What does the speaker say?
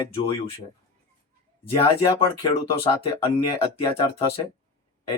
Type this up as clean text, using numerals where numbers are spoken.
જોયું છે. જ્યાં જ્યાં પણ ખેડૂતો સાથે અન્યાય અત્યાચાર થશે.